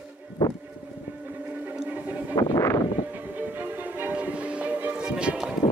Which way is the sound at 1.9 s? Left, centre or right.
Right.